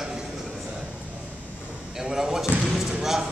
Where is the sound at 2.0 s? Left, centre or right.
Centre.